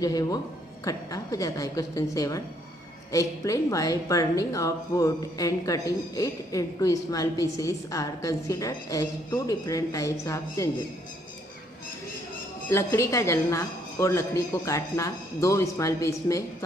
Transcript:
जो है वो खट्टा हो जाता है। Question 7, explain why burning of wood and cutting it into small pieces are considered as two different types of changes. लकड़ी का जलना और लकड़ी को काटना दो स्मॉल पीस में। तो।